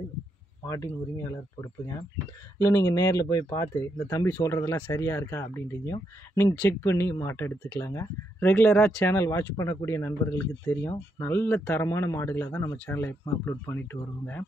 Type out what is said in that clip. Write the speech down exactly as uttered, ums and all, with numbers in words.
மாட்டின் உரிமையாளர் பொறுப்புங்க. இல்லை நீங்கள் நேரில் போய் பார்த்து இந்த தம்பி சொல்கிறதெல்லாம் சரியாக இருக்கா அப்படின்றதையும் நீங்கள் செக் பண்ணி மாட்டை எடுத்துக்கலாங்க. ரெகுலராக சேனல் வாட்ச் பண்ணக்கூடிய நண்பர்களுக்கு தெரியும், நல்ல தரமான மாடுகளை தான் நம்ம சேனலை எப்பவும் அப்லோட் பண்ணிட்டு வருவோங்க.